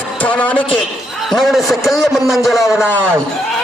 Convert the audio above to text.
స్థానానికి 3 సెకండ్ల ముందంజలో ఉన్నాయి.